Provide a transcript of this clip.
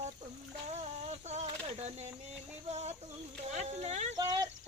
तुंदा सागडने मेली बातुंदा।